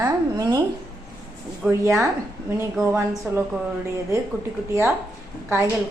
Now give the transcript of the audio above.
Mini கொய்யா, mini கோவான்னு சொல்லக்கூடியது. குட்டி குட்டியாக காய்கள்.